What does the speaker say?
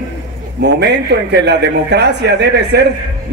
Momento en que la democracia debe ser.